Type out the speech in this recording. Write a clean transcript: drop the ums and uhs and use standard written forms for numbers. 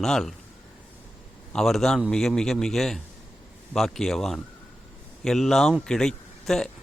அவர்தான் மிக மிக மிக பாக்கியவான். எல்லாம் கிடைத்த.